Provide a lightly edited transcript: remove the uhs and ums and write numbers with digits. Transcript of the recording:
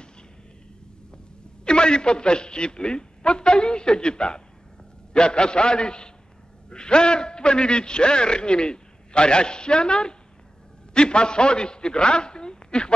И мои подзащитные поддались агитации и оказались жертвами вечерними царящей анархии. И по совести граждане их.